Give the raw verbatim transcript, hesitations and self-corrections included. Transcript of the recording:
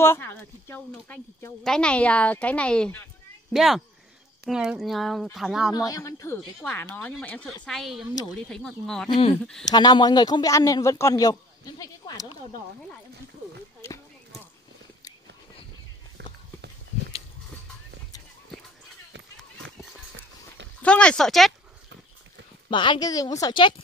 Thảo là thịt trâu, nấu canh thịt trâu. Cái này cái này biết không? Thảo nào mọi em ăn thử cái quả nó nhưng mà em sợ say, em nhổ đi thấy ngọt ngọt. Ừ. Thảo nào mọi người không biết ăn nên vẫn còn nhiều. Em thấy cái quả đó đỏ đỏ hay là em ăn thử thấy nó ngọt ngọt. Không này sợ chết. Bảo ăn cái gì cũng sợ chết.